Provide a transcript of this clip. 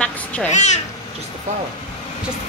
Texture. Just the flour. Just